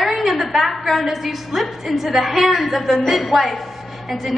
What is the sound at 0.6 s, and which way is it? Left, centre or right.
A woman's voice, centre.